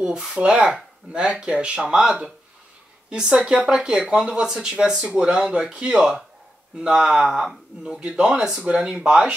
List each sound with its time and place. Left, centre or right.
0.0 s speech: centre